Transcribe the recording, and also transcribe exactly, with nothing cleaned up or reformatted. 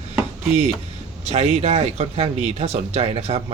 ที่ใช้ได้ค่อนข้างดีถ้าสนใจนะครับ